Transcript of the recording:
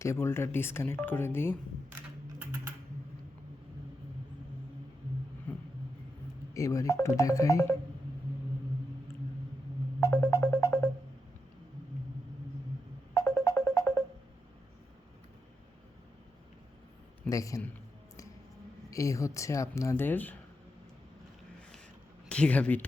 কেবলটা ডিসকানেক্ট করে দিই। এবার একটু দেখাই। দেখেন, এই হচ্ছে আপনাদের গিগাবিট।